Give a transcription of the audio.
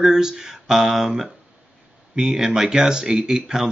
Burgers. Me and my guest ate 8 pounds.